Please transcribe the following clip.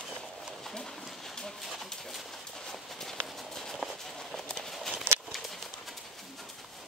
Nope. Let's go.